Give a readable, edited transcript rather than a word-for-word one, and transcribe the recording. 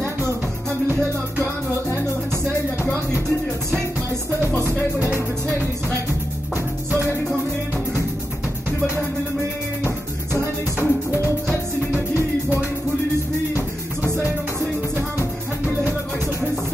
Landet. Han ville hellere gøre noget andet. Han sagde, jeg gør ikke de der ting, og i stedet for skaber jeg en betalingsring, så jeg kan komme ind. Det var det, han ville mene, så han ikke skulle bruge al sin energi på en politisk pige, som sagde nogle ting til ham. Han ville hellere drikke sig pisse.